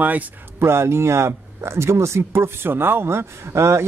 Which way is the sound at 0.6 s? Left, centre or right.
Right.